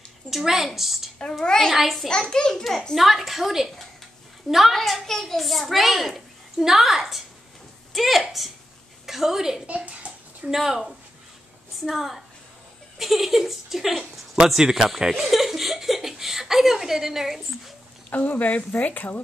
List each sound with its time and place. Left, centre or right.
0.3 s a woman's voice: centre
1.4 s a child's voice: centre
1.7 s a woman's voice: centre
2.0 s a child's voice: centre
2.9 s a woman's voice: centre
9.7 s a sound: right
10.5 s speech: centre
11.9 s a woman's voice: centre
14.6 s laughter: centre
18.1 s speech: left